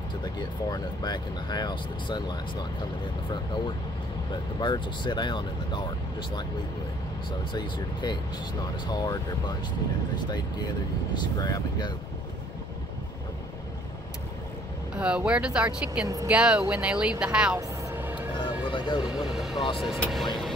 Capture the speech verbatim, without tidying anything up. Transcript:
Till they get far enough back in the house that sunlight's not coming in the front door. But the birds will sit down in the dark just like we would. So it's easier to catch. It's not as hard. They're bunched, you know, they stay together. You can just grab and go. Uh, where does our chickens go when they leave the house? Uh, well, they go to one of the processing plants.